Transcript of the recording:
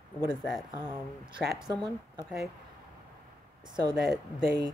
What is that? Trap someone, okay? So that they